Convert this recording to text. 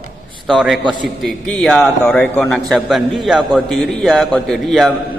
Thariqah Siddiqiyah, Thariqah Naqsyabandiyah, Qadiriyah, Qadiriyah.